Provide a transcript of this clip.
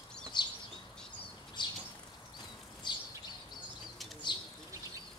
(no speech)